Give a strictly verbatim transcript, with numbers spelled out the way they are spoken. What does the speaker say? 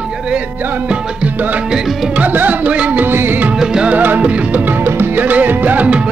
اري جان بجدا ڪي ڀلا موئي ملي ته ڇا ٿيو، اري جان.